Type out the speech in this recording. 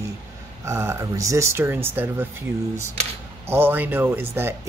a resistor instead of a fuse. All I know is that